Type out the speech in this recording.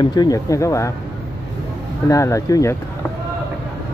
Chủ nhật nha các bạn. Hôm nay là Chủ nhật.